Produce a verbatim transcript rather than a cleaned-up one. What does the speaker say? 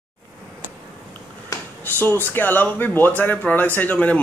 सो, उसके अलावा भी बहुत सारे प्रोडक्ट्स हैं जो मैंने।